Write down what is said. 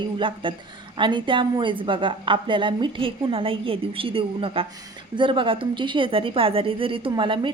येऊ लागतात आणि त्यामुळेच बघा आपल्याला मीठ हे कुणालाही या दिवशी देऊ नका. जर बघा तुमचे शेजारी पाजारी जरी तुम्हाला मीठ